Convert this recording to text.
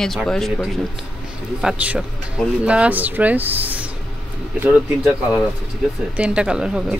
Age বয়স পর্যন্ত 500। Last dress, এটারও তিনটা কালার আছে, ঠিক আছে? তিনটা কালার হবে।